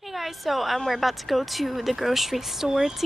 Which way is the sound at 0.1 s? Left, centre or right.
Centre.